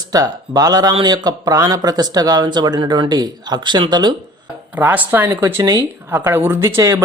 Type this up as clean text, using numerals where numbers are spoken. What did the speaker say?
బాలరాముని యొక్క ప్రాణ ప్రతిష్ఠ గావించబడినటువంటి అక్షింతలు రాష్ట్రానికి వచ్చినాయి. అక్కడ వృద్ధి.